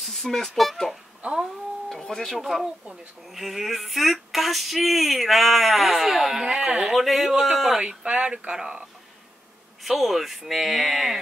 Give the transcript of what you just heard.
すすめスポットどこでしょうか。どこですか。難しいな。ですよね。これはいいところいっぱいあるから。そうですね。